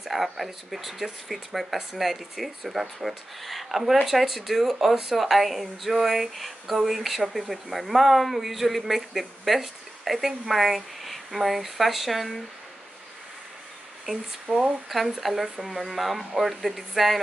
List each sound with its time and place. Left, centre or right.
0.0 s speech: centre
14.5 s speech: centre
14.9 s speech: centre